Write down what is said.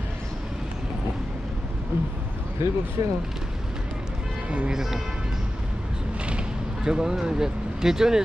별거 없어요. 이래고 저거는 이제 대전에.